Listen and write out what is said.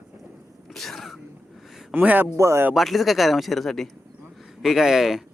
मग ह्या बाटलीचं काय कारण आहे शरीरासाठी? हे काय आहे?